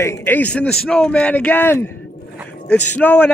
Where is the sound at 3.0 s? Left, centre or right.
Centre.